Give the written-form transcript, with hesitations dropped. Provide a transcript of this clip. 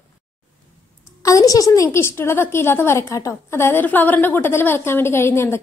അതിനുശേഷം നിങ്ങൾക്ക് ഇഷ്ടമുള്ളതൊക്കെ ഇല്ലാതെ വരക്കാട്ടോ. അതായത് ഒരു ഫ്ലവറിന്റെ കൂട്ടത്തിൽ വരക്കാൻ വേണ്ടി കഴിയുന്ന എന്തൊക്കെ.